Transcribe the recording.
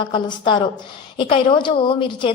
కలుస్తారు. ఇక ఈరోజు మీరు